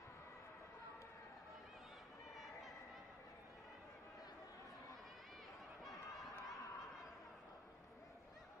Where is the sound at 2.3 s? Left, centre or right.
Centre.